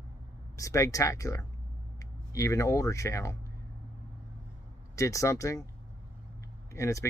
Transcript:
Spectacular, even older channel, did something, and it's been